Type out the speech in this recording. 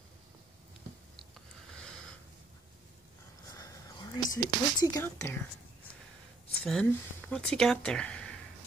Where is he? What's he got there? Sven, what's he got there?